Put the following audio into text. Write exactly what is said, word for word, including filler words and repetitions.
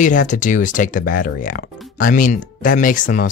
You'd have to do is take the battery out. I mean, that makes the most